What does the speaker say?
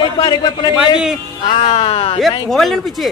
एक बार पलटिए। ये मोबाइल लेना पीछे।